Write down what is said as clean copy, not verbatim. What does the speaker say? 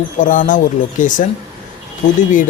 சூப்பரான ஒரு லொக்கேஷன், புது வீடு.